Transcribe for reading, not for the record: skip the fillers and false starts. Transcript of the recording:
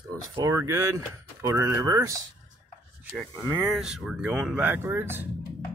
Goes forward good. Put her in reverse. Check my mirrors. We're going backwards.